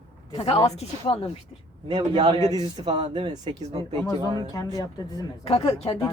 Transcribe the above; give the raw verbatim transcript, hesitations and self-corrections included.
Kanka az kişi puanlamıştır. Ne bu, yargı dizisi falan değil mi? sekiz nokta iki falan. Amazon'un kendi yaptığı dizi mesela. Kanka kendi.